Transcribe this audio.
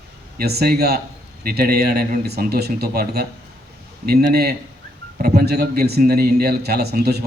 ఎస్ఐగా retired అయ్యాడనేటువంటి సంతోషంతో పాటుగా నిన్ననే ప్రపంచ కప్ గెలిచిందని ఇండియాలో చాలా సంతోష.